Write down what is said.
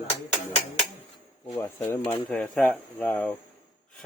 เพราะว่าใส่น้ำมันใส่กระทะลาว